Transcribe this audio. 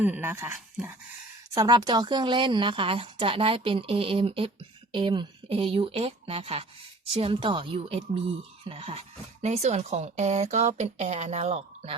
นะคะนะ สำหรับจอเครื่องเล่นนะคะ จะได้เป็น AM FM AUX นะคะ เชื่อมต่อ USB นะคะ ในส่วนของ Air ก็เป็น Air Analog นะ